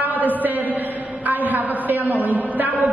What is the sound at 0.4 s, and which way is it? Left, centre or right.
A man's voice, right.